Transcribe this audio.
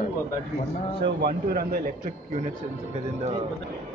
Batteries. So one to run the electric units within the.